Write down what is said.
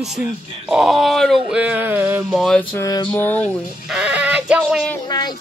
Sing, I don't want my family. I don't want my.